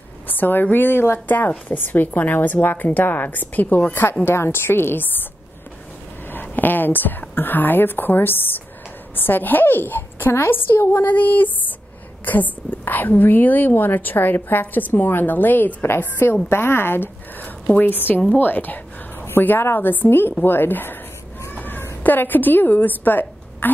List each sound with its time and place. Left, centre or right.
0.3 s a woman's voice: left
6.3 s a woman's voice: left
15.8 s a woman's voice: left
21.5 s a sound: left
22.0 s a woman's voice: left